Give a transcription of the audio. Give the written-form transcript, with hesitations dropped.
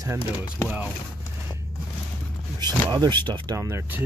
Nintendo as well. There's some other stuff down there too.